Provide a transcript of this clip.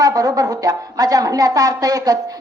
बरोबर होत्या. माझ्या म्हणण्याचा अर्थ एकच.